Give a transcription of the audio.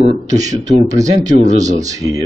To represent your results here.